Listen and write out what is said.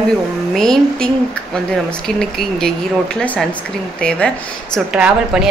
Main thing வந்து நம்ம ஸ்கின்னுக்கு இங்கே ஈரோட்டில் சன்ஸ்க்ரீன் தேவை. ஸோ ட்ராவல் பண்ணி.